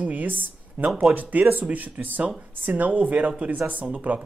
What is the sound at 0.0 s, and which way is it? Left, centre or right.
Speech, right.